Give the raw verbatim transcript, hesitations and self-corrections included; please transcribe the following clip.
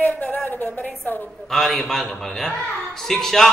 இருந்தாதான் அது மெமரைஸ் ஆகும். ஆ, நீங்க பாருங்க பாருங்க. சிக்ஷா.